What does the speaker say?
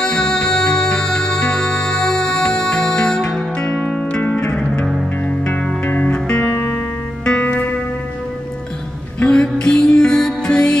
A parking lot.